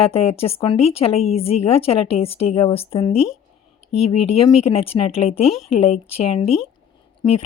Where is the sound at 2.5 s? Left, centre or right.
Left.